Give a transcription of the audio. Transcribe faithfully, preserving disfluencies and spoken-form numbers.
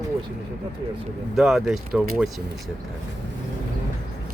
вісімдесят, да, ти отсюда? Да, десь сто вісімдесят так.